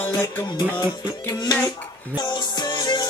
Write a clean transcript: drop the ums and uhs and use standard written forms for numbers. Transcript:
Like a motherfucking Mac.